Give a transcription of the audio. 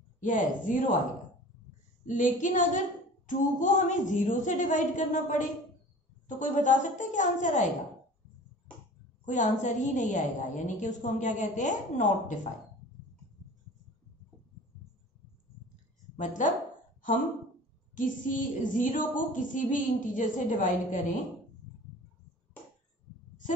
Yes, 0 आएगा। लेकिन अगर 2 को हमें 0 से डिवाइड करना पड़े तो कोई बता सकता है क्या आंसर आएगा? कोई आंसर ही नहीं आएगा, यानी कि उसको हम क्या कहते हैं? Not define. मतलब हम किसी 0 को किसी भी इंटीजर से डिवाइड करें, सिर्फ।